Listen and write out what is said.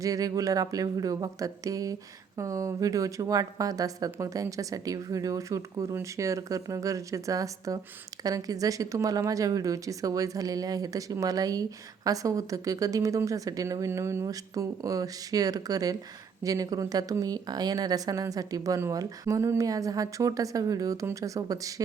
जे रेग्युलर आपले व्हिडिओ बघतात ते व्हिडिओची वाट पाहत असतात, मग त्यांच्यासाठी व्हिडिओ शूट करून शेअर करणं गरजेचं असतं. कारण की जशी तुम्हाला माझ्या व्हिडिओची सवय झालेली आहे तशी मलाही असं होतं की कधी मी तुमच्यासाठी नवीन नवीन वस्तू शेअर करेल, जेणेकरून त्या तुम्ही येणाऱ्या सणांसाठी बनवाल. म्हणून मी आज हा छोटासा व्हिडिओ तुमच्यासोबत.